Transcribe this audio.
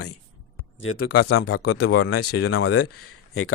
যেহেতু কাঁচা আম ভাগ করতে বলে নাই, সেই জন্য আমাদের এই।